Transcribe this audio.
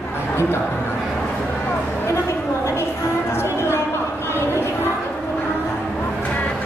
รีบกลับมา ไม่ต้องเป็นห่วงนะเพคะจะช่วยดูแลบอกดีเลยเพคะ